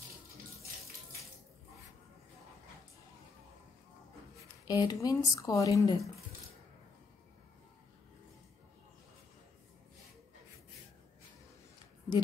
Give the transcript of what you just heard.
Erwin Schrodinger. The